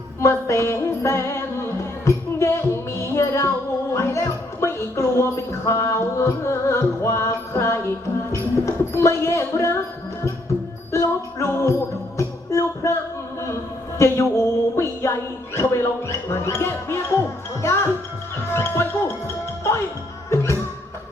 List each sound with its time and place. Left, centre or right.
0.2 s music: left
3.9 s a sound: left
8.3 s speech: left
10.9 s music: left
14.0 s music: left
18.5 s speech: left
20.3 s music: left